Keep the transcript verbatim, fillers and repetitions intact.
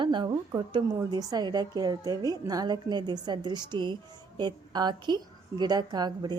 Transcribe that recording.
ನಾವು ಕೊಟ್ಟು ಮೂರು ದಿವಸ ಇಡೋಕ್ಕೆ ಹೇಳ್ತೇವೆ. ನಾಲ್ಕನೇ ದಿವಸ ದೃಷ್ಟಿ ಎತ್ ಹಾಕಿ ಗಿಡಕ್ಕೆ ಹಾಕ್ಬಿಡಿ.